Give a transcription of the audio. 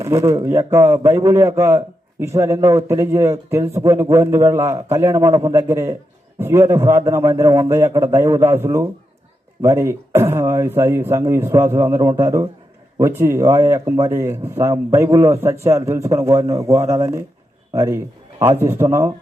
మీరు యొక్క బైబుల్ యొక్క విషయాలు ఎన్నో తెలుసుకొని కోరిన వేళ కళ్యాణ మండపం దగ్గరే సీయోను ప్రార్థనా మందిరం ఉంది. అక్కడ దైవదాసులు మరి సంఘ విశ్వాసులు అందరూ ఉంటారు. వచ్చి వారి యొక్క మరి బైబిల్లో సత్యాలు తెలుసుకొని కోరాలని మరి ఆశిస్తున్నాం.